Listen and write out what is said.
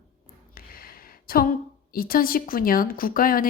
2019년 국가연예.